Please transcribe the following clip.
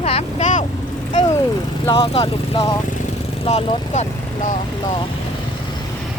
3 9เออรอก่อนลูกรอ รอรถก่อน รอรอ